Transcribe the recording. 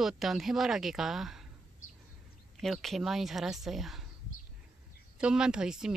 어떤 해바라기가 이렇게 많이 자랐어요. 좀만 더 있으면.